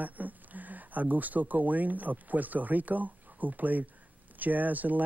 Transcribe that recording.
Latin. Augusto Cohen of Puerto Rico, who played jazz and Latin.